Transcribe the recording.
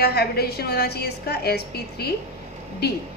Hybridisation होना चाहिए इसका? sp3d।